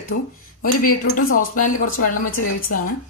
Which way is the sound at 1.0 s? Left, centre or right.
Left.